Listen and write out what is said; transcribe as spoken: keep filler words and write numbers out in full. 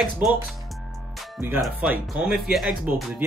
Xbox, we gotta fight. Call me if you're Xbox. If you're